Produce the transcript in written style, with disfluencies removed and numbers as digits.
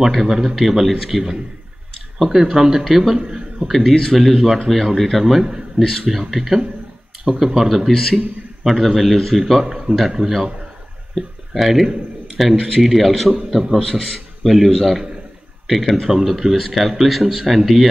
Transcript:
Whatever the table is given. Okay, from the table, okay, these values what we have determined, this we have taken. Okay, for the BC, what are the values we got, that we have added, and CD also the process values are taken from the previous calculations, and DA.